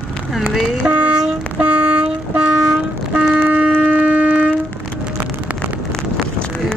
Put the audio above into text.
And these.